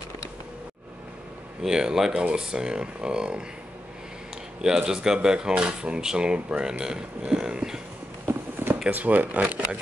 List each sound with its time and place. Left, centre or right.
1.6 s speech: centre
4.6 s speech: centre
8.6 s a sound: right
8.9 s speech: right